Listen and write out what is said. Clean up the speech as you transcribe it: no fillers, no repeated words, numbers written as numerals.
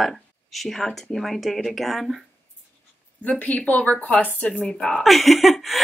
She had to be my date again. The people requested me back.